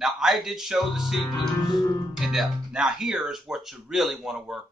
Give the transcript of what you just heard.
Now, I did show the C blues in depth. Now, here's what you really want to work.